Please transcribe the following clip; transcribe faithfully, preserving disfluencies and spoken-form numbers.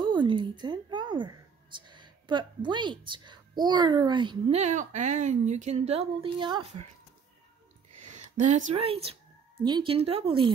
Only ten dollars. But wait, order right now and you can double the offer. That's right, you can double the